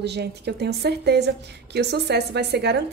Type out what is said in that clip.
Gente, que eu tenho certeza que o sucesso vai ser garantido.